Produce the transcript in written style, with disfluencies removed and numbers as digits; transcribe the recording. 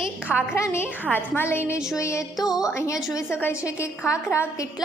ખાખરાને હાથમાં લઈને જોઈએ તો અહીંયા જોઈ શકાય છે કે ખાખરા કેટલા